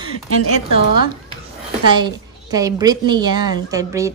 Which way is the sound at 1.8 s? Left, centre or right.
Centre.